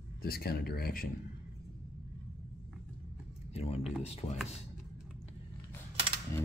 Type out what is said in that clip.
This kind of direction. You don't want to do this twice. And